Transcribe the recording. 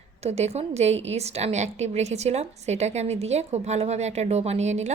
তো দেখুন, যেই ইস্ট আমি অ্যাক্টিভ রেখেছিলাম সেটাকে আমি দিয়ে খুব ভালোভাবে একটা ডো বানিয়ে নিলাম।